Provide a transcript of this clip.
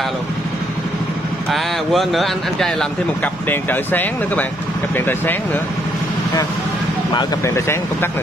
Luôn. À quên nữa, anh trai làm thêm một cặp đèn trợ sáng nữa các bạn, cặp đèn trợ sáng nữa ha. Mở cặp đèn trợ sáng công tắc này.